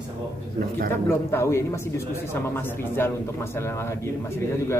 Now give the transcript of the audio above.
Kita belum tahu ya, ini masih diskusi sama Mas Rizal untuk masalah hadir. Mas Rizal juga.